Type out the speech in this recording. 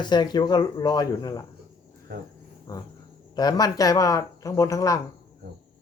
แซงคิวก็รออยู่นั่นแหละ ครับ แต่มั่นใจว่าทั้งบนทั้งล่าง ครับ